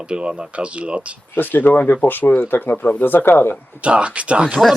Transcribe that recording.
Była na każdy lot. Wszystkie gołębie poszły tak naprawdę za karę. Tak.